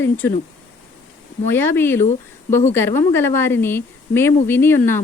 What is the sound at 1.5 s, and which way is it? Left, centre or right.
Speech, centre.